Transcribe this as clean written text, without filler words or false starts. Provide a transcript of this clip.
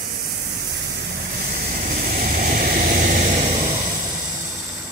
(no speech)